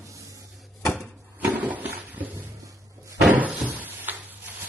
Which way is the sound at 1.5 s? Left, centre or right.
Right.